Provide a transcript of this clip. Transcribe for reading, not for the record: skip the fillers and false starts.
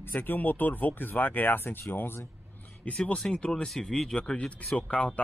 Esse aqui é um motor Volkswagen EA111. E se você entrou nesse vídeo, acredito que seu carro está